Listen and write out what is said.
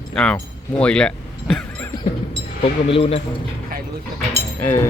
อ้าวมั่วอีกแล้ว ผมก็ไม่รู้นะ ใครรู้ช่วยบอกหน่อย เออ